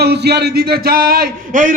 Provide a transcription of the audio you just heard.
হুঁশিয়ারি দিতে চাই, এই।